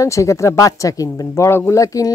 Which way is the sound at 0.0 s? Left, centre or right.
Left.